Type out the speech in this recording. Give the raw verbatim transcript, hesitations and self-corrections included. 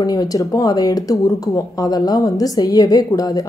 பண்ணி வச்சுருப்போம், அதை எடுத்து உருக்குவோம். அதெல்லாம் வந்து செய்யவே கூடாது.